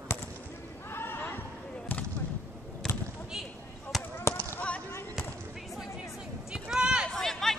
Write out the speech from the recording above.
Take a swing, take a swing. Deep cross!